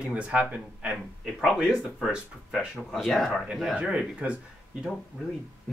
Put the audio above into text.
This happen, and it probably is the first professional classical guitar in Nigeria because you don't really.